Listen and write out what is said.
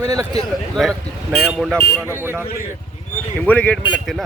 नहीं लगते, उधर लगते. नया मोंढा, पुराना मोंढा, हिंगोली गेट में लगते ना?